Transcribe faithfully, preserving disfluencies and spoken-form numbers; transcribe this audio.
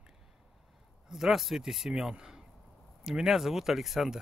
Здравствуйте, Семен. Меня зовут Александр.